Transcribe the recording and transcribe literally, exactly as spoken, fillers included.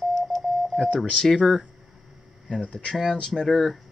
At the receiver and at the transmitter.